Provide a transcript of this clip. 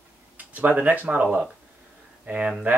It's by the next model up, and